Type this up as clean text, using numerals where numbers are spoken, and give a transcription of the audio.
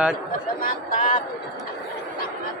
Mantap.